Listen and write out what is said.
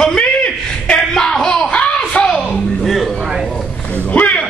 Me and my whole household will.